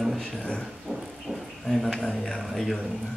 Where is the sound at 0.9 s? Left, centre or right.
Centre.